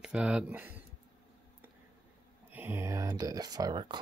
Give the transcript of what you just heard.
That. And if I recall.